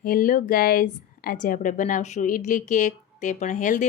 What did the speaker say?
Hello guys, આજે આપણે બનાવશું ઇડલી કેક, તે પણ હેલ્ધી.